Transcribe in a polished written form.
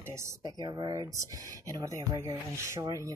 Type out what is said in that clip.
Speak your words and whatever you're unsure, you